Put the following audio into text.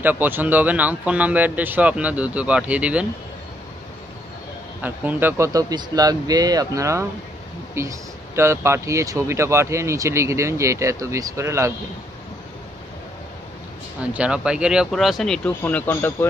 এটা পছন্দ হবে, নাম, phone number, address সহ আপনার দ্রুত পাঠিয়ে দিবেন। আর কোনটা কত পিস লাগবে আপনারা পিসটা পাঠিয়ে, ছবিটা পাঠিয়ে নিচে লিখে দেবেন যে এটা এত পিস করে লাগবে। আর যারা পাইকারি আপুরা আছেন একটু ফোনে কন্ট্যাক্ট করে।